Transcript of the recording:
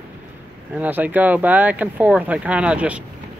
And as I go back and forth, I kind of just